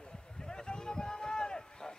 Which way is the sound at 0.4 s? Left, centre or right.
Left.